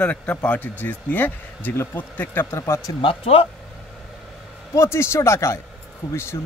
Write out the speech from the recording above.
একটা party dress নিয়ে, যেগুলো প্রত্যেকটা আপনারা পাচ্ছেন মাত্র 2500 টাকায়। খুবই সুন্দর।